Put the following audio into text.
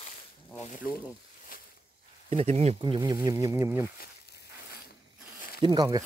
Ngon hết lúa luôn. Chín này chín nhùm nhùm nhùm nhùm nhùm nhùm nhùm. Chín con kìa.